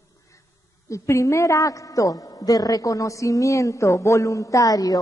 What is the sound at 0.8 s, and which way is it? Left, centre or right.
A woman's voice, left.